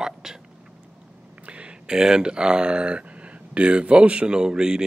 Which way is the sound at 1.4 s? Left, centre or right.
Right.